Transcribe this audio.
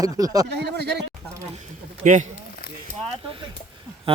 Hila-hila mo na, Jeric. Okay.